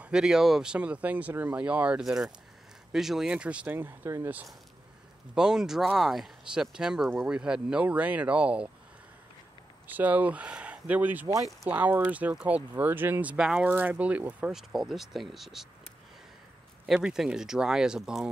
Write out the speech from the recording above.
Video of some of the things that are in my yard that are visually interesting during this bone dry September where we've had no rain at all. So there were these white flowers. They were called Virgin's Bower, I believe. Well, first of all, this thing is just, everything is dry as a bone.